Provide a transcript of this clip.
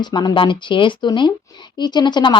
మనం దాన్ని చేస్తూనే ఈ చిన్న చిన్న.